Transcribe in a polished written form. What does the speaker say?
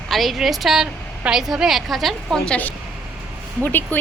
আর এই ড্রেসটার প্রাইস হবে 1050। বুটিক।